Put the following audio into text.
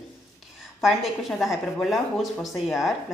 Find the equation of the hyperbola whose foci are.